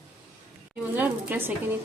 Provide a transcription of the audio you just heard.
বন্ধুরা, রুটিটা সেঁকে নিচ্ছি।